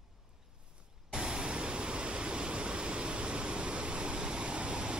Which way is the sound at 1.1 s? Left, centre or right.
Right.